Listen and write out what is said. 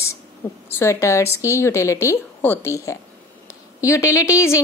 Sweaters की utility होती है। Utilities.